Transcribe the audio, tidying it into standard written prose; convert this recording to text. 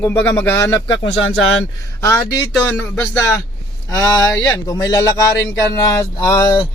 Kumbaga maghahanap ka kung saan saan. Dito, basta yan, kung may lalakarin ka na.